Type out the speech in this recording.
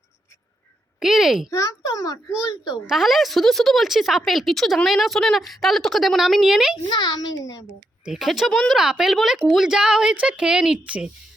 কি রে? হ্যাঁ তো মা, কুল তো। তাহলে শুধু শুধু বলছিস আপেল, কিছু জানে না শোনে না, তাহলে তোকে দেবো না, আমি নিয়ে নেই। না, আমি নেব। দেখেছো বন্ধুরা, আপেল বলে কুল যা হয়েছে খেয়ে নিচ্ছে।